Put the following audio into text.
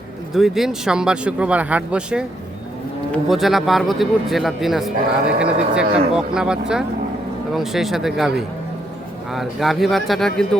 দুই দিন, সোমবার শুক্রবার হাট বসে, উপজেলা পার্বতীপুর, জেলা দিনাজপুর। আর এখানে দেখছি একটা বকনা বাচ্চা এবং সেই সাথে গাভী। আর গাভী বাচ্চাটা কিন্তু